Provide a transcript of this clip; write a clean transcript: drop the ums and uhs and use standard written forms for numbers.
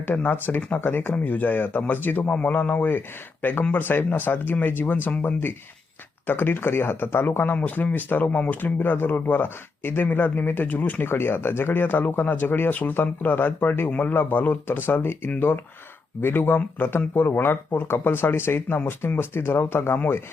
નાત શરીફના કાર્યક્રમ યોજાયા હતા. મસ્જિદોમાં મૌલાનાઓએ પૈગંબર સાહેબના સાદગીમય જીવન સંબંધી તકરીર કર્યા હતા. તાલુકાના મુસ્લિમ વિસ્તારોમાં મુસ્લિમ બિરાદરો દ્વારા ઈદે મિલાદ નિમિત્તે જુલુસ નીકળ્યા હતા. ઝઘડિયા તાલુકાના ઝઘડિયા, સુલતાનપુરા, રાજપારડી, ઉમલ્લા, ભાલોદ, તરસાલી, ઇન્દોર, વેલુગામ, રતનપુર, વણાકપુર, કપલસાડી સહિતના મુસ્લિમ વસ્તી ધરાવતા ગામોએ.